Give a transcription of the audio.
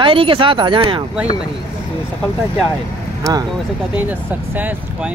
शायरी के साथ आ जाएं आप। वही सफलता क्या है? हाँ। तो ऐसे कहते हैं, the success.